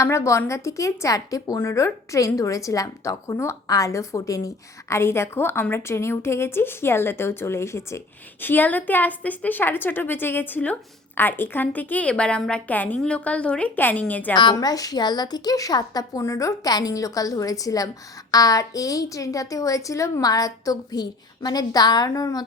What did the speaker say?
আমরা বনগাঁ থেকে 4:15-র ট্রেন ধরেছিলাম, তখনও আলো ফোটেনি। আর এই দেখো আমরা ট্রেনে উঠে গেছি, শিয়ালদাতেও চলে এসেছে। শিয়ালদাতে আসতে আসতে 6:30 বেজে গেছিলো। আর এখান থেকে এবার আমরা ক্যানিং লোকাল ধরে ক্যানিংয়ে যাব। আমরা শিয়ালদা থেকে 7:15-র ক্যানিং লোকাল ধরেছিলাম। আর এই ট্রেনটাতে হয়েছিল মারাত্মক ভিড়, মানে দাঁড়ানোর মতো।